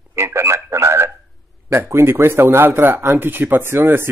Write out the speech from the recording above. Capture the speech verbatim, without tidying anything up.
internazionale. Beh, quindi questa è un'altra anticipazione.